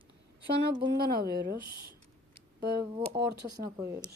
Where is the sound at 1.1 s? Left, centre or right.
Right.